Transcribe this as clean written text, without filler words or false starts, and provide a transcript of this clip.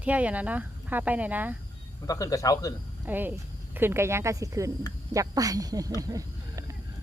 เที่ยวอย่างนั้นเนาะพาไปหน่อยนะ มันต้องขึ้นกระเช้าขึ้น เอ้ยขึ้นกับยังกะสิขึ้น อยากไป